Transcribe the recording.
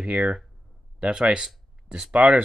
Here. That's why the spotters.